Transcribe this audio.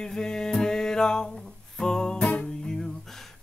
It all for you.